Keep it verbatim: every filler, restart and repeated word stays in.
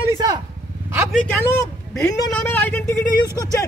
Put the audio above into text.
Lisa, আপনি কেন ভিন্ন নামের আইডেন্টিটি ইউজ করছেন?